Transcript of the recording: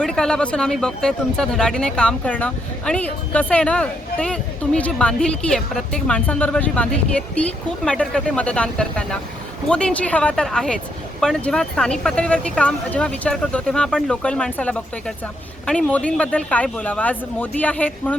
Covid कालापासून आम्ही बघतोय तुमचं धडाडीने काम करणं आणि कसं आहे ना, ते तुम्ही जी बांधिलकी आहे, प्रत्येक माणसांबरोबर जी बांधिलकी आहे, ती खूप मॅटर करते मतदान करताना. मोदींची हवा तर आहेच, पण जेव्हा स्थानिक पातळीवरती काम जेव्हा विचार करतो तेव्हा आपण लोकल माणसाला बघतो इकडचा. आणि मोदींबद्दल काय बोलावं, आज मोदी आहेत म्हणून.